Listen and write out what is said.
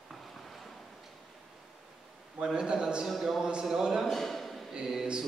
Bueno, esta canción que vamos a hacer ahora, su